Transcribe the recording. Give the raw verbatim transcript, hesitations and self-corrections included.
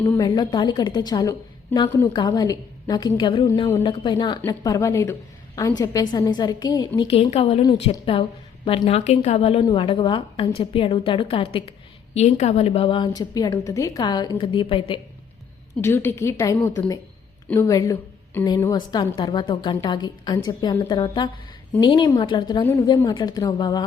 నువ్వు మెళ్ళో తాళి కడితే చాలు, నాకు నువ్వు కావాలి, నాకు ఇంకెవరు ఉన్నా ఉండకపోయినా నాకు పర్వాలేదు అని చెప్పేసి అనేసరికి, నీకేం కావాలో నువ్వు చెప్పావు, మరి నాకేం కావాలో నువ్వు అడగవా అని చెప్పి అడుగుతాడు కార్తిక్. ఏం కావాలి బావా అని చెప్పి అడుగుతుంది కా ఇంకా దీప్ అయితే. డ్యూటీకి టైం అవుతుంది, నువ్వు వెళ్ళు, నేను వస్తాను తర్వాత ఒక గంట ఆగి అని చెప్పి అన్న తర్వాత, నేనేం మాట్లాడుతున్నాను నువ్వేం మాట్లాడుతున్నావు బావా?